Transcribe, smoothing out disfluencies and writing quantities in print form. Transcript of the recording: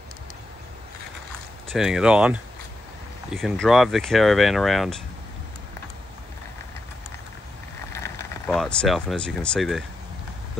Turning it on, you can drive the caravan around by itself, and as you can see there, the